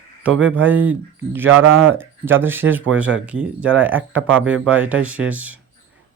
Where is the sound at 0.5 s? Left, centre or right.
Centre.